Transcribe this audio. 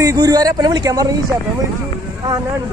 ഗുരുവായൂരപ്പനെ വിളിക്കാൻ പറഞ്ഞു, ഈശാപ്പനെ വിളിച്ചു. ആന.